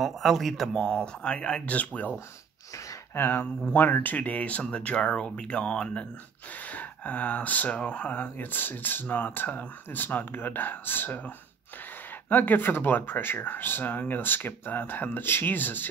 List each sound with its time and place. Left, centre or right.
0.0 s a man's voice: centre
0.8 s speech: centre
3.2 s speech: left